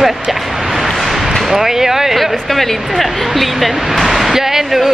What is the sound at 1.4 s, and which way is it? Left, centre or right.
Speech, centre.